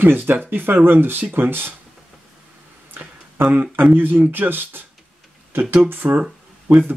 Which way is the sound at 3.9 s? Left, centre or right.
Right.